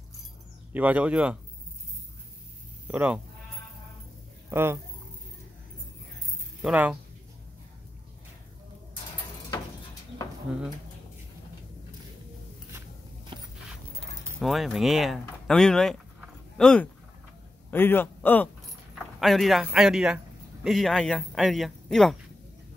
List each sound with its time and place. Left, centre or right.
0.7 s speech: centre
2.9 s speech: centre
4.5 s speech: centre
6.6 s speech: centre
10.5 s speech: centre
13.3 s walk: right
14.4 s a man's voice: centre